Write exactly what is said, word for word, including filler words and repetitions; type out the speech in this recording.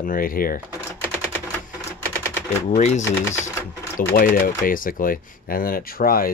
Right here. It raises the whiteout basically, and then it tries.